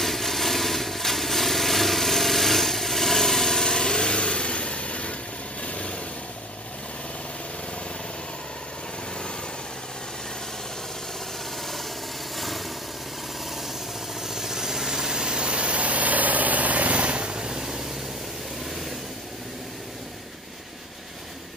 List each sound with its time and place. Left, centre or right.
0.0 s vehicle: centre; by 5.9 s left
12.4 s vehicle: centre
14.2 s vehicle: centre; by 17.5 s right
17.5 s vehicle: right